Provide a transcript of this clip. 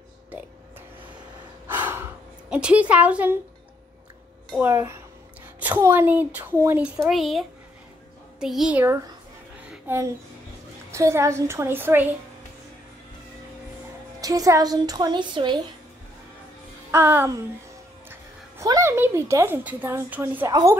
In 2000 or 2023, the year, and 2023, Fortnite may be dead in 2023. I hope.